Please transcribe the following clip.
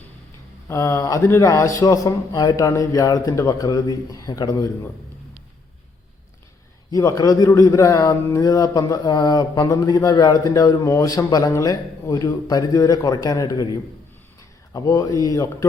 അതിനൊരു ആശ്വാസം ആയിട്ടാണ് ഈ വ്യാഴത്തിന്റെ വക്രഗതി കടന്നു വരുന്നത്. ഈ വക്രഗതിയിലൂടെ ഇവർ 12 വ്യാഴത്തിന്റെ ആ ഒരു മോശം ഫലങ്ങളെ ഒരു പരിധിവരെ കുറയ്ക്കാനായിട്ട് കഴിയും. അപ്പോൾ ഈ